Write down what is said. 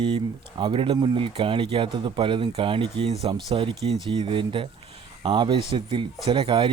അവരുടെ മുന്നിൽ കാണിക്കാത്തത് പലതും കാണിക്കുകയും സംസാരിക്കുകയും ചെയ്തതിന്റെ ആവേശത്തിൽ ചില.